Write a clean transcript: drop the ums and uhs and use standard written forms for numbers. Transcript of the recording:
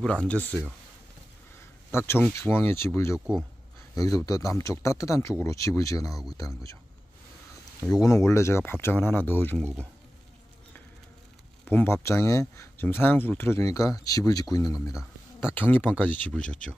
집을 안 졌어요. 딱 정중앙에 집을 짓고 여기서부터 남쪽 따뜻한 쪽으로 집을 지어 나가고 있다는 거죠. 요거는 원래 제가 밥장을 하나 넣어준 거고, 본 밥장에 지금 사양수를 틀어주니까 집을 짓고 있는 겁니다. 딱 격리판까지 집을 지었죠.